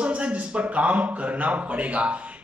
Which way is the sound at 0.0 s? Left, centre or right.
Right.